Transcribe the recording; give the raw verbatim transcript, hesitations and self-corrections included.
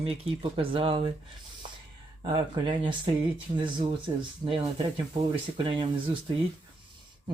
Який показали. А Коляня стоїть внизу, це я на третьому поверсі, Коляня внизу стоїть.